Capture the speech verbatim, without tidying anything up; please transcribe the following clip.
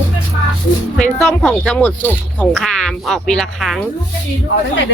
เป็นส้มของสมุทรสงครามออกปีละครั้ง ตั้งแต่